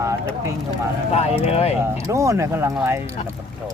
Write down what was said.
จะปิ้งเข้ามาแล้ว ใส่เลย นู่นน่ะกำลังไล่นะปะโถ